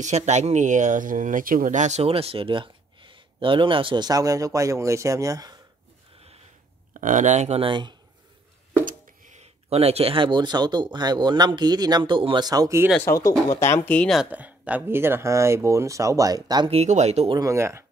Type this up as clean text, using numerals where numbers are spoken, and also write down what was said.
Sét đánh thì nói chung là đa số là sửa được. Rồi lúc nào sửa xong em sẽ quay cho mọi người xem nhé. À, đây con này. Con này chạy 24 6 tụ, 24 5 kg thì 5 tụ, mà 6 kg là 6 tụ, mà 8 kg là 8 kg là 2 4 6 7, 8 kg có 7 tụ thôi mọi người ạ.